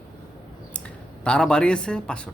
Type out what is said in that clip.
তারা বাড়িয়েছে 500।